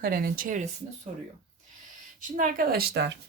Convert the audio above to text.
Karenin çevresini soruyor. Şimdi arkadaşlar,